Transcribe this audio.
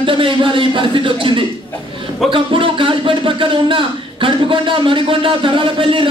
ఫలితమే ఇవాళ ఈ పరిస్థితి వచ్చింది. ఒకప్పుడు కాజిపేట పక్కన ఉన్న కడుపుకొండ, మణికొండ, తరాలపల్లి,